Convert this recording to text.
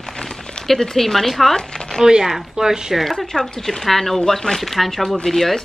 Get the T-Money card. Oh yeah, for sure. If I've traveled to Japan or watched my Japan travel videos,